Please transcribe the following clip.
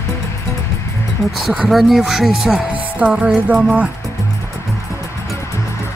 Вот сохранившиеся старые дома.